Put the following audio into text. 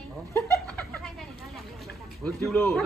我看一下你那两个有多大。我丢了。